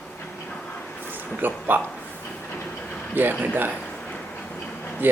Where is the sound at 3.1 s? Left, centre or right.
Right.